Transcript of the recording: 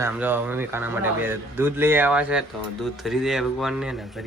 આમ જો મમ્મી કાના માટે બે દૂધ લઈ આવ્યા છે, તો દૂધ ધરી દે ભગવાનને ને.